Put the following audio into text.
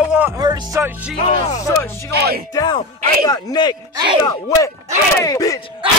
I want her to suck, she gonna suck, she going down. I got neck, she got wet. I'm a bitch.